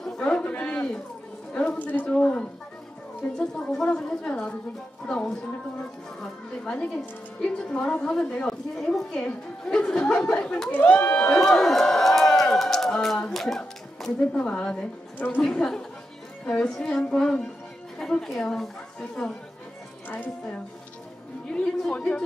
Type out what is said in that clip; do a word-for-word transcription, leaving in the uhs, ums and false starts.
여러분들이 여러분들이 좀 괜찮다고 허락을 해줘야 나도 좀 부담 없이 활동을 할 수 있을 것 같은데, 만약에 일주 더 하라고 하면 내가 어떻게 해볼게. 일주 더 하고 해볼게. 열심히. 아, 괜찮다고 안 하네. 그럼 내가 더 열심히 한번 해볼게요. 그래서 알겠어요. 일주, 일주.